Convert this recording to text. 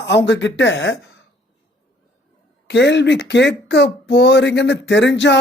அவங்க கிட்ட கேள்வி கேட்க போறீங்கன்னு தெரிஞ்சா.